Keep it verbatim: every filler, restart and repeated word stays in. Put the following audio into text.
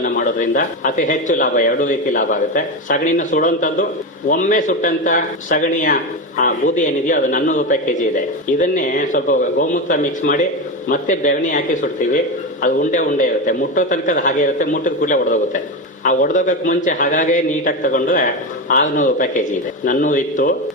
ಮಾಡೋದ್ರಿಂದ ಅತಿ ಹೆಚ್ಚು ಲಾಭ, ಎರಡು ರೀತಿ ಲಾಭ ಆಗುತ್ತೆ. ಸಗಣಿನ ಸುಡುವಂತದ್ದು, ಒಮ್ಮೆ ಸುಟ್ಟಂತ ಸಗಣಿಯ ಆ ಬೂದಿ ಏನಿದೆಯೋ ಅದು ನಾನ್ನೂರು ರೂಪಾಯಿ ಕೆಜಿ ಇದೆ. ಇದನ್ನೇ ಸ್ವಲ್ಪ ಗೋಮೂತ್ರ ಮಿಕ್ಸ್ ಮಾಡಿ ಮತ್ತೆ ಬೆರಣಿ ಹಾಕಿ ಸುಡ್ತೀವಿ. ಅದು ಉಂಡೆ ಉಂಡೆ ಇರುತ್ತೆ, ಮುಟ್ಟೋ ತನಕ ಅದು ಹಾಗೆ ಇರುತ್ತೆ, ಮುಟ್ಟಿದ ಕೂಡಲೇ ಒಡೆದೋಗುತ್ತೆ. ಆ ಒಡೆದೋಗಕ್ಕೆ ಮುಂಚೆ ಹಾಗಾಗೆ ನೀಟಾಗಿ ತಗೊಂಡ್ರೆ ಆರ್ನೂರು ರೂಪಾಯಿ ಕೆಜಿ ಇದೆ. ನಾನ್ನೂರು ಇತ್ತು.